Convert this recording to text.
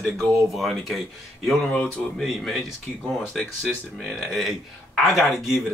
That go over 100K. You on the road to a million, man. Just keep going, stay consistent, man. Hey, I gotta give it.